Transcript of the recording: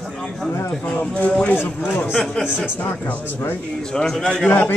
You have 8 ways of loss, 6 knockouts, right? Sorry? You have